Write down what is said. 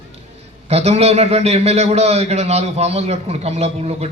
గతంలో ఉన్నటువంటి ఎమ్మెల్యే కూడా ఇక్కడ 4 ఫామ్ హౌస్లు కట్టుకుంటు, కమలాపూర్లో ఒకటి.